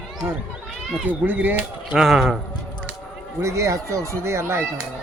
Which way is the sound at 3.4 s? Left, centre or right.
Right.